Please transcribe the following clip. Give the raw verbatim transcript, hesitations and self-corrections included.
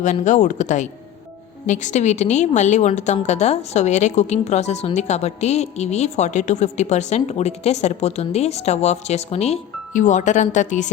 ఈవెన్గా ఉడుకుతాయి. నెక్స్ట్ వీటిని మళ్ళీ వండుతాం కదా, సో వేరే కుకింగ్ ప్రాసెస్ ఉంది కాబట్టి ఇవి forty to fifty percent ఉడికితే సరిపోతుంది. స్టవ్ ఆఫ్ చేసుకుని ఈ వాటర్ అంతా తీసి.